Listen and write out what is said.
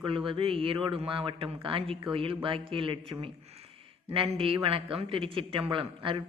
கொள்வது ஈரோடு மாவட்டம் காஞ்சி கோயில் பாக்கியலட்சுமி. நன்றி, வணக்கம். திருச்சிற்றம்பலம்.